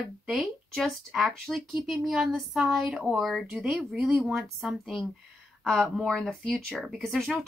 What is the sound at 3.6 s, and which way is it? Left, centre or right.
Speech, centre.